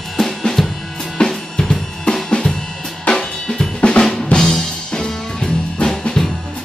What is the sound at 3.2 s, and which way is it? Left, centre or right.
Drum kit, centre.